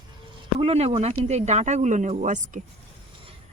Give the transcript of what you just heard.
এগুলো নেবো না, কিন্তু এই ডাঁটাগুলো নেবো আজকে।